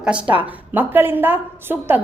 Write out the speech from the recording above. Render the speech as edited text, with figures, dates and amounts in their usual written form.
ಕಷ್ಟ. ಮಕ್ಕಳಿಂದ ಸೂಕ್ತ.